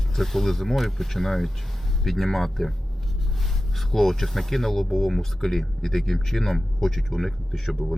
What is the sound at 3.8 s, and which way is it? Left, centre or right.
Speech, centre.